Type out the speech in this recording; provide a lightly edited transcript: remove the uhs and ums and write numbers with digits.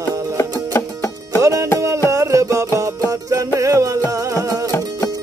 তরানওয়ালা রে বাবা বাঁচানেওয়ালা।